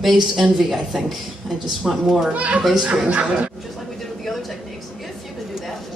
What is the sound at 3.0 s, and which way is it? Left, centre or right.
Speech, right.